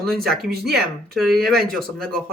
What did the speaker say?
Z jakimś dniem, czyli nie będzie osobnego.